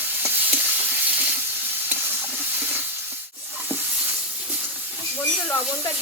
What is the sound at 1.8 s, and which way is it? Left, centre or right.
Stir, right.